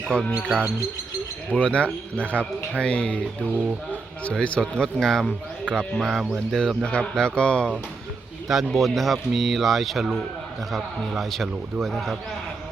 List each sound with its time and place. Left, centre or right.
0.1 s speech: centre
1.5 s speech: left
4.4 s speech: centre
5.6 s speech: centre
6.1 s speech: centre
6.5 s a man's voice: centre
6.8 s speech: centre
8.4 s a man's voice: centre